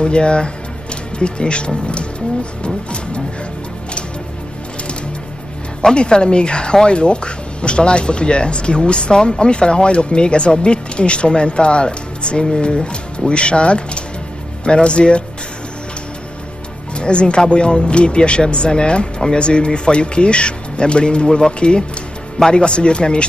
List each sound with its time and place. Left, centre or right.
0.0 s speech: left
2.6 s vehicle: left
5.9 s speech: left
17.0 s speech: left